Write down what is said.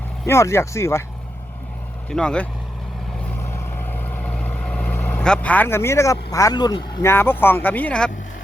นี่หอดเรียกซื้อปะ พี่น้องเอ้ย ครับผานก็มีนะครับผานรุ่นหญ้าบ่ของก็มีนะครับ